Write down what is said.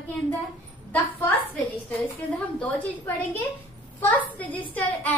के अंदर the first register, इसके अंदर हम दो चीज पढ़ेंगे, फर्स्ट रजिस्टर।